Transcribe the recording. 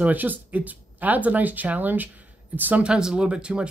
So it adds a nice challenge. It's sometimes a little bit too much.